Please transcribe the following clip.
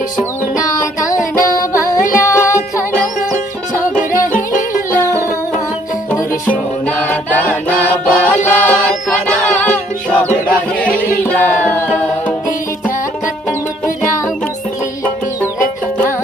সোনা দানা বালা খানা সব রাহে লিল্লাহ। তোর সোনা দানা বালা খানা সব রাহে লিল্লাহ। দে জাকাত মুদ্রা মুসলিমের।